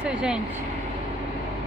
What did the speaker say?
Gente.